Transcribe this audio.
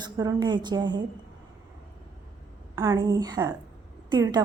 करून घ्यायची आहेत आणि तीळ.